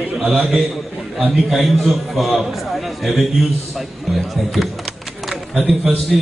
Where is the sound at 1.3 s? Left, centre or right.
Centre.